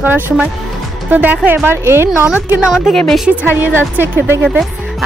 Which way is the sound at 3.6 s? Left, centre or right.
Right.